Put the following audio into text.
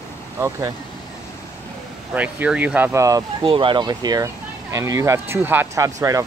Okay. Right here you have a pool right over here, and you have two hot tubs right over.